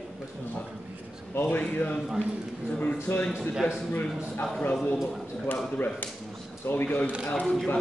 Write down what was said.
Are we returning to the dressing rooms after our warm-up to go out with the ref? So are we going out and back?